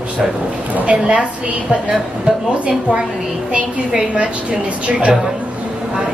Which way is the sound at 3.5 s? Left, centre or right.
Right.